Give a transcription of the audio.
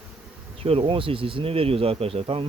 Şöyle 10 cc'sini veriyoruz arkadaşlar. Tam.